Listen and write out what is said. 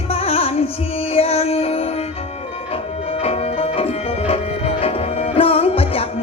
บ้านเชียง น้องประจักษ์